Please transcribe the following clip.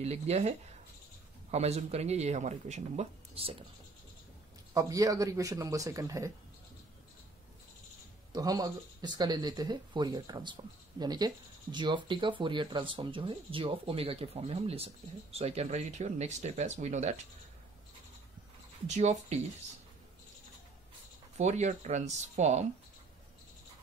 लिख दिया है। हम एज्यूम करेंगे ये हमारा equation number second. अब ये अगर equation number second है तो हम इसका ले लेते हैं फोरियर ट्रांसफॉर्म, यानी कि जी ऑफ टी का फोरियर ट्रांसफॉर्म जो है जी ऑफ ओमेगा के फॉर्म में हम ले सकते हैं। So I can write it here next step as we know that g of t Fourier transform।